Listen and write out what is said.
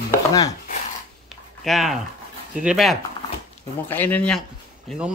Na. Ikaw, si River. Huwag mo kainin niyang inuman.